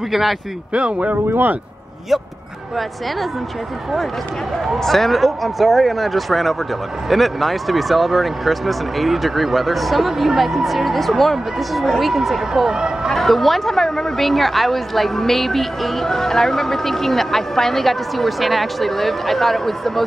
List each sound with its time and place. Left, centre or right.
0.1 s a woman's voice: centre
0.7 s speech: right
1.3 s speech: right
4.8 s a woman's voice: centre
13.1 s a woman's voice: centre